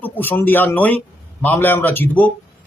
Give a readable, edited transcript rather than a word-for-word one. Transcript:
সন্দিহান নই, মামলায় আমরা জিতব।